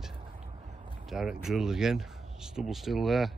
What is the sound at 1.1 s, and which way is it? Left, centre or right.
Speech, centre.